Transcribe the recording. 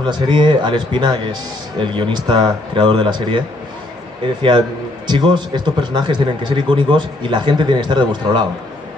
La serie, Alex Pina, que es el guionista creador de la serie, decía: chicos, estos personajes tienen que ser icónicos y la gente tiene que estar de vuestro lado.